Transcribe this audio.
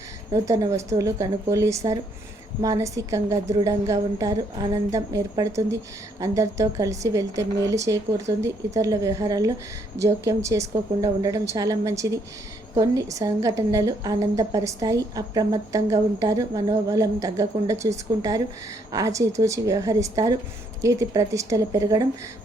నూతన వస్తువులు కొనుగోలు. మానసికంగా దృఢంగా ఉంటారు. ఆనందం ఏర్పడుతుంది. అందరితో కలిసి వెళ్తే మేలు చేకూరుతుంది. ఇతరుల వ్యవహారాల్లో జోక్యం చేసుకోకుండా ఉండడం చాలా మంచిది. కొన్ని సంఘటనలు ఆనందపరుస్తాయి. అప్రమత్తంగా ఉంటారు. మనోబలం తగ్గకుండా చూసుకుంటారు. ఆచితూచి వ్యవహరిస్తారు. కీర్తి ప్రతిష్టలు పెరగడం.